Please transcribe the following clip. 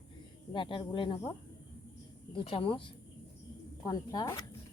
Batter গুলে নেব। 2 চামচ কর্নফ্লাওয়ার।